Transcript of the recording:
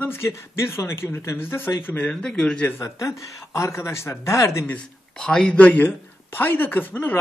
Ki bir sonraki ünitemizde sayı kümelerinde göreceğiz zaten. Arkadaşlar derdimiz paydayı, payda kısmını